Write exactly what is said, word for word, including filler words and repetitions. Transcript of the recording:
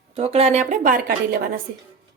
ઢોકળાને આપણે બહાર કાઢી લેવાના છે.